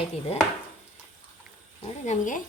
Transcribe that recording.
ಆಯ್ತಿದು ನೋಡಿ ನಮಗೆ.